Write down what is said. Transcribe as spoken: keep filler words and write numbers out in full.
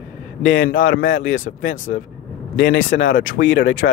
Then automatically it's offensive. Then they send out a tweet or they try